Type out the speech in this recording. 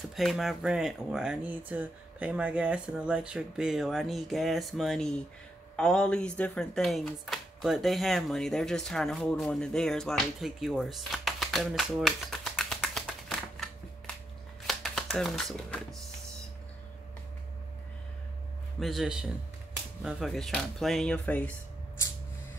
To pay my rent, or I need to pay my gas and electric bill. I need gas money. All these different things. But they have money. They're just trying to hold on to theirs while they take yours. Seven of Swords. Seven of Swords. Magician. Motherfuckers trying to play in your face.